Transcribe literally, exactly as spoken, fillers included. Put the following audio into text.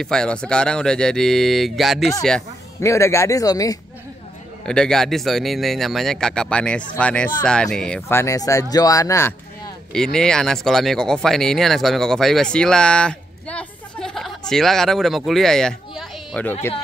Loh, sekarang udah jadi gadis ya. Ini udah gadis loh, Mi. Udah gadis loh, ini, ini namanya kakak Vanes, Vanessa nih. Vanessa Joanna. Ini anak sekolah Mi Kokova ini. Ini anak sekolah Mi Kokova juga, Sila. Sila sekarang udah mau kuliah ya. Waduh, kita